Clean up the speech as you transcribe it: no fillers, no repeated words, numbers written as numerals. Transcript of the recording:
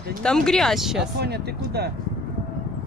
Там грязь сейчас. Афоня, ты куда?